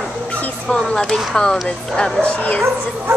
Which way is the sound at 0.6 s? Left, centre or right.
Centre.